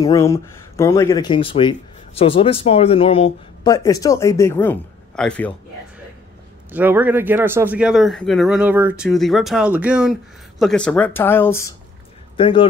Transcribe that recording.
Room. Normally I get a king suite, so it's a little bit smaller than normal, but it's still a big room, I feel. Yeah, it's big. So we're going to get ourselves together. We're going to run over to the Reptile Lagoon, look at some reptiles, then go